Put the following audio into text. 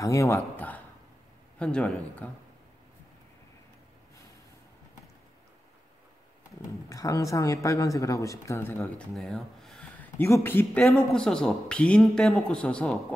당해왔다. 현재 완료니까. 항상에 빨간색을 하고 싶다는 생각이 드네요. 이거 be 빼먹고 써서, been 빼먹고 써서.